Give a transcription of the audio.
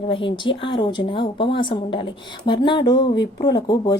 నిర్వహించి ఆ రోజున ఉపవాసం ఉండాలి. మర్నాడు విప్రులకు భోజనం.